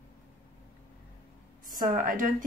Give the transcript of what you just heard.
So I don't